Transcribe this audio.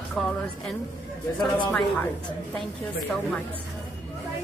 Colors and touch my heart. Thank you so much.